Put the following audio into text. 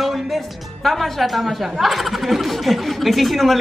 No, hindi. Tama siya, tama siya. Nagsisinungaling.